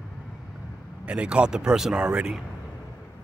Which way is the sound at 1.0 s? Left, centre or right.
Centre.